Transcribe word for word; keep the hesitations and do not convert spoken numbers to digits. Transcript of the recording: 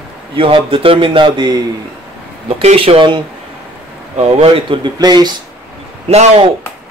You have determined now the location uh, where it will be placed. Now,